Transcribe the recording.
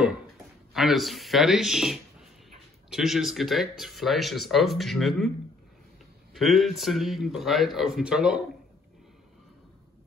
Alles fertig. Tisch ist gedeckt, Fleisch ist aufgeschnitten, Pilze liegen bereit auf dem Teller.